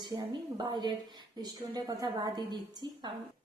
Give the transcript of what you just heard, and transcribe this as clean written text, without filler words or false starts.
আমি বাইরের রেস্টুরেন্টের কথা বাদই দিচ্ছি, কারণ।